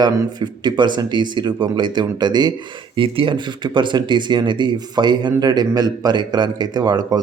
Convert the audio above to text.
50% EC రూపంలో అయితే ఉంటుంది. ఇథియాన్ 50% EC అనేది 500 ml per ఎకరానికి అయితే వాడుకోవాల్సి.